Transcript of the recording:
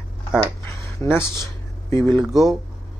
And next we will go.